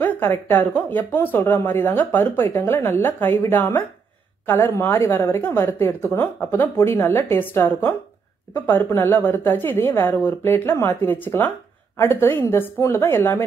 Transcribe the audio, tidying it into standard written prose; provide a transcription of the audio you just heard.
கரெக்டாக இருக்கும். எப்பவும் சொல்கிற மாதிரி தாங்க, பருப்பு ஐட்டங்களை நல்லா கைவிடாமல் கலர் மாறி வர வரைக்கும் வறுத்து எடுத்துக்கணும். அப்போ தான் பொடி நல்லா டேஸ்ட்டாக இருக்கும். இப்போ பருப்பு நல்லா வறுத்தாச்சு. இதையும் வேறு ஒரு பிளேட்டில் மாற்றி வச்சுக்கலாம். அடுத்தது இந்த ஸ்பூனில் தான் எல்லாமே.